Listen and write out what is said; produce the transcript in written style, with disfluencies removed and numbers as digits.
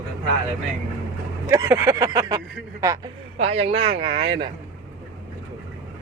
พระเลยแม่ง พระยังหน้าหงายน่ะ